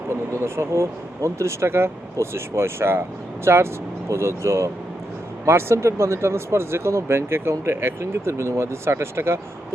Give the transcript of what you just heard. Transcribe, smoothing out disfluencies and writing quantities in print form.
প্রণোদনা সহ 29 টাকা 25 পয়সা, চার্জ প্রযোজ্য। Merchantrade money transfer যে কোনো ব্যাংক অ্যাকাউন্টে 1 রিঙ্গিতের বিনিময়ে দিচ্ছে 28 টাকা।